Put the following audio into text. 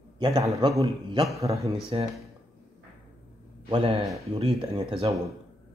يجعل الرجل يكره النساء ولا يريد أن يتزوج.